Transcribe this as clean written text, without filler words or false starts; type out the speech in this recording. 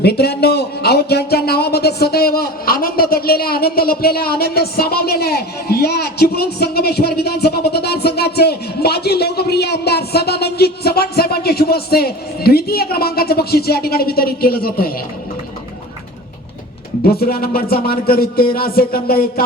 मित्रांनो, अहो ज्यांच्या नावामध्ये सदैव आनंद दडलेला, आनंद लपलेला, आनंद सामावलेला आहे, या चिपळूण संगमेश्वर विधानसभा मतदारसंघाचे माजी लोकप्रिय आमदार सदानंदजी चव्हाण साहेबांचे शुभ हस्ते द्वितीय क्रमांकाचे बक्षीस या ठिकाणी वितरित केलं जात आहे. दुसऱ्या नंबरचा मानकरी 13 सेकंद.